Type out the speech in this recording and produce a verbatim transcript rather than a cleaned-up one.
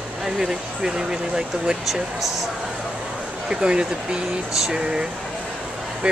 I really, really, really like the wood chips. If you're going to the beach or